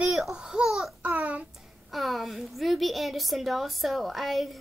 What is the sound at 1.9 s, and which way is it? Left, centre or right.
A woman's voice, centre.